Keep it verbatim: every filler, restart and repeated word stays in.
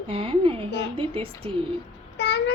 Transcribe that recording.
হ্যাঁ, healthy tasty.